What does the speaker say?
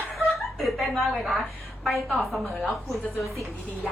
ตื่นเต้นมากเลยนะ ไปต่อเสมอแล้วคุณจะเจอสิ่งดีๆ